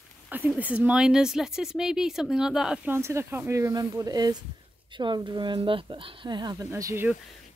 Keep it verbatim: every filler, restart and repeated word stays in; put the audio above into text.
I think this is miner's lettuce, maybe, something like that I've planted. I can't really remember what it is. I'm sure I would remember, but I haven't as usual.